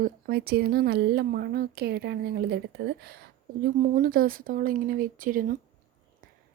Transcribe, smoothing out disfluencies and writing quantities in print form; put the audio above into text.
വെച്ചിരുന്നു. നല്ല മണമൊക്കെ ആയിട്ടാണ് ഞങ്ങളിതെടുത്തത്. ഒരു 3 ദിവസത്തോളം ഇങ്ങനെ വെച്ചിരുന്നു.